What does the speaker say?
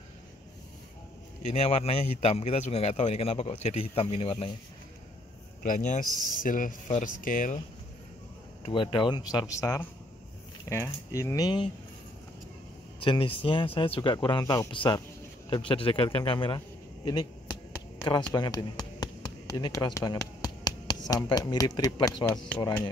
Ini warnanya hitam, kita juga nggak tahu ini kenapa kok jadi hitam ini warnanya. Sebelahnya silver scale, dua daun besar-besar ya. Ini jenisnya saya juga kurang tahu, besar dan bisa didekatkan kamera. Ini keras banget ini. Ini keras banget sampai mirip triplex suaranya.